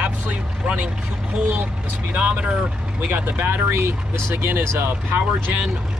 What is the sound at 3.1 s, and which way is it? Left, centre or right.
Speech, right.